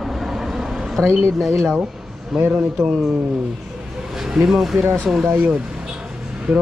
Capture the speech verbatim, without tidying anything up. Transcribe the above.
Tri-L E D na ilaw. Mayroon itong limang pirasong diode.